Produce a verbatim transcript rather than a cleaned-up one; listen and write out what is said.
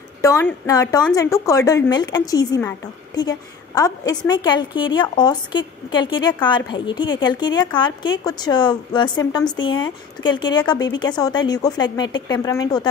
Turn turns into curdled milk and cheesy matter, ठीक है। अब इसमें कैल्केरिया ऑस के, कैल्केरिया कार्ब है ये, ठीक है। कैल्केरिया कार्ब के कुछ सिम्टम्स दिए हैं। तो कैल्केरिया का बेबी कैसा होता है, ल्यूकोफ्लेगमेटिक टेम्परामेंट होता है।